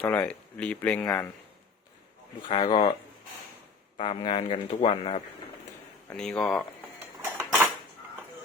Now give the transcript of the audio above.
ท่าไหร่รีบเร่งงาน ลูกค้าก็ตามงานกันทุกวันนะครับ อันนี้ก็